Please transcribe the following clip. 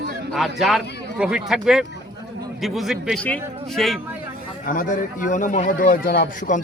আর যার প্রফিট থাকবে, ডিপোজিট বেশি, সেই আমাদের ইউএনও মহোদয় জনাব সুকান্ত।